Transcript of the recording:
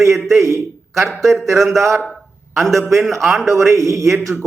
இருதயத்தை கர்த்தர் திறந்தார். அந்த பெண் ஆண்டவரை ஏற்றுக்கொண்டார்.